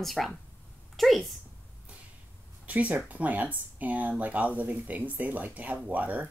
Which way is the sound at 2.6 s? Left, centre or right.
Right.